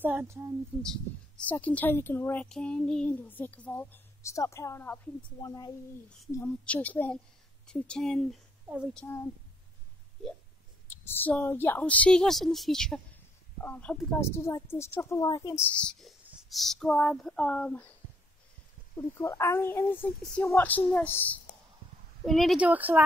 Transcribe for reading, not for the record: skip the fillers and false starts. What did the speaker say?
Third turn, you can, second turn you can Rare Candy into a Vikavolt, stop powering up, hitting for 180, Yummy Choice Band, 210 every turn. Yeah. So yeah, I'll see you guys in the future. Hope you guys did like this. Drop a like and subscribe. What do you call it? Ali, anything, if you're watching this, we need to do a collab.